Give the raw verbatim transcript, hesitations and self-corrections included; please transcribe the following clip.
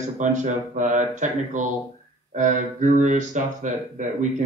A bunch of uh, technical uh, guru stuff that, that we can.